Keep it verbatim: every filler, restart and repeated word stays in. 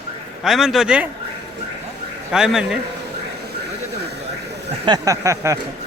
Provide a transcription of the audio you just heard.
काय म्हणतो ते? काय म्हणले?